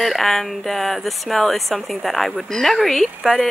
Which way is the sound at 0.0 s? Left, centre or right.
Centre.